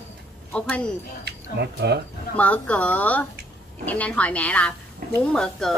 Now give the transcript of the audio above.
Open. Mở cửa. Mở cửa. Em nên hỏi mẹ là muốn mở cửa.